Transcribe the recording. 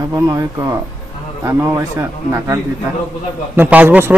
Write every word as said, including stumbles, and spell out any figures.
Abono eko ano waisa nakar dita. Nwng পাঁচ বছর।